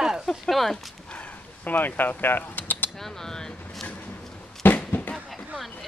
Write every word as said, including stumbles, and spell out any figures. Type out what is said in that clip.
Come on. Come on, Cowcat. Come on. Cowcat, come on.